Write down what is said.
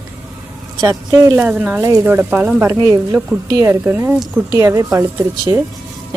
சத்தே இல்லாதனால இதோட பழம் பாருங்கள் எவ்வளோ குட்டியாக இருக்குன்னு, குட்டியாகவே பழுத்துருச்சு.